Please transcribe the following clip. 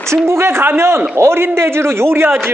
중국에 가면 어린 돼지로 요리하지.